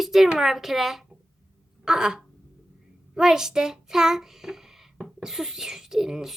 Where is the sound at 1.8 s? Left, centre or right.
Centre.